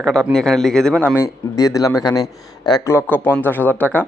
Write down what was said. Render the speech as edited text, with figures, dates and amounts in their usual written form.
টাকাটা আপনি এখানে লিখে দেবেন। আমি দিয়ে দিলাম এখানে 1,50,000 টাকা।